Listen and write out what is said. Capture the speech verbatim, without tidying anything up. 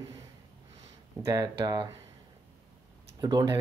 That uh, you don't have.